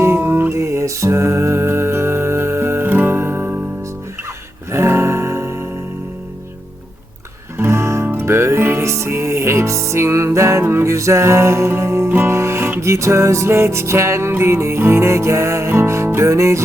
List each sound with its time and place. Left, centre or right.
0.0 s music: right
0.6 s music: right
4.7 s music: right
7.5 s music: right